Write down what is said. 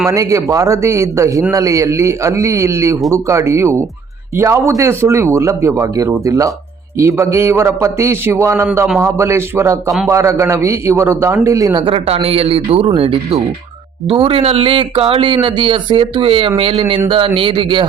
ಮನೆಗೆ ಬಾರದೇ ಇದ್ದ ಹಿನ್ನೆಲೆಯಲ್ಲಿ ಅಲ್ಲಿ ಇಲ್ಲಿ ಹುಡುಕಾಡಿಯೂ ಯಾವುದೇ ಸುಳಿವು ಲಭ್ಯವಾಗಿರುವುದಿಲ್ಲ. ಈ ಬಗ್ಗೆ ಇವರ ಪತಿ ಶಿವಾನಂದ ಮಹಾಬಲೇಶ್ವರ ಕಂಬಾರಗಣವಿ ಇವರು ದಾಂಡೇಲಿ ನಗರ ಠಾಣೆಯಲ್ಲಿ ದೂರು ನೀಡಿದ್ದು, ದೂರಿನಲ್ಲಿ ಕಾಳಿ ನದಿಯ ಸೇತುವೆಯ ಮೇಲಿನಿಂದ ನೀರಿಗೆ